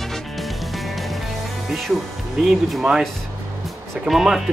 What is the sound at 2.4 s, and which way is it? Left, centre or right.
Speech, centre.